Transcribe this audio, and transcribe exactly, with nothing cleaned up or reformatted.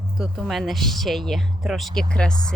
Тут у мене ще є трошки краси.